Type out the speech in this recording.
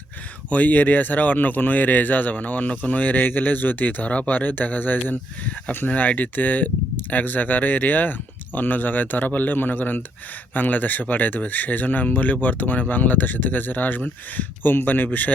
ওই এরিয়া ছাড়া অন্য কোনো এরিয়ায় যাওয়া যাবে না। অন্য কোনো এরিয়ায় গেলে যদি ধরা পারে, দেখা যায় যে আপনার আইডিতে এক জায়গার এরিয়া অন্য জায়গায় ধরা পড়লে মনে করেন বাংলাদেশে পাঠিয়ে দেবে। সেই জন্য আমি বলি, বর্তমানে বাংলাদেশে থেকে যারা আসবেন, কোম্পানি বিষয়ে।